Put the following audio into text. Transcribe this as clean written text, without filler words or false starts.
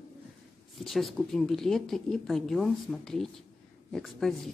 Сейчас купим билеты и пойдем смотреть экспозицию.